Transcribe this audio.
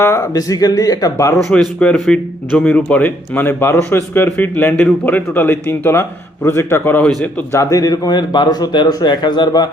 Basically একটা 1200 square feet জমির উপরে, মানে 1200 স্কোয়ার ফিট ল্যান্ডের উপরে টোটাল এই তিনতলা প্রজেক্টটা করা হয়েছে। তো যাদের এরকমের 1200, 1300, 1000 বা